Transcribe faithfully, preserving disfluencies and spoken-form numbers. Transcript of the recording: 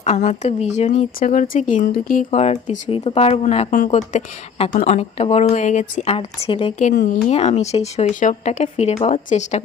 আমার তো ভীষণই ইচ্ছা করছে, কিন্তু কী করার, কিছুই তো পারবো না এখন করতে। এখন অনেকটা বড় হয়ে গেছি, আর ছেলেকে নিয়ে আমি সেই শৈশবটাকে ফিরে পাওয়ার চেষ্টা।